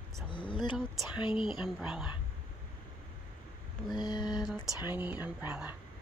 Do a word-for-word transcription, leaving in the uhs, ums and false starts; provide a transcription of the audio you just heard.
It's a little tiny umbrella. Little tiny umbrella.